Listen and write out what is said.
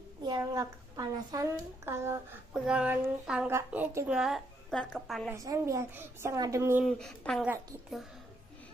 Biar nggak kepanasan, kalau pegangan tangganya juga nggak kepanasan, biar bisa ngademin tangga gitu.